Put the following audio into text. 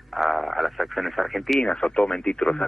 A las acciones argentinas o tomen títulos.